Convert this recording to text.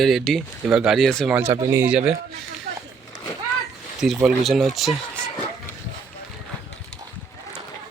Ready, এবার গাড়ি এসে মাল চাপিয়ে নিয়ে যাবে। তিরপল গুছানো হচ্ছে।